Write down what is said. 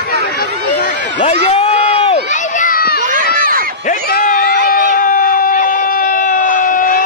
लैजाऊ।